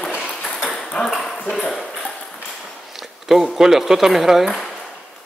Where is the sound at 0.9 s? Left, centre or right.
Left.